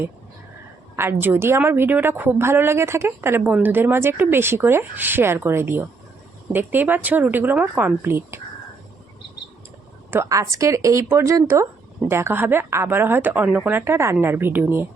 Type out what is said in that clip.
আর যদি আমার ভিডিওটা খুব ভালো লেগে থাকে তাহলে বন্ধুদের মাঝে একটু বেশি করে শেয়ার করে দিও। দেখতেই পাচ্ছ রুটিগুলো আমার কমপ্লিট। তো আজকের এই পর্যন্ত, দেখা হবে আবারও হয়তো অন্য কোনো একটা রান্নার ভিডিও নিয়ে।